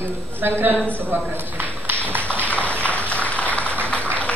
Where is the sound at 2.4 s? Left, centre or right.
Left.